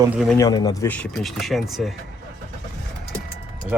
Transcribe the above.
Wymieniony na 205 tysięcy.